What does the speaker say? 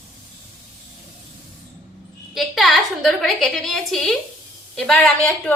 কেকটা সুন্দর করে কেটে নিয়েছি। এবার আমি একটু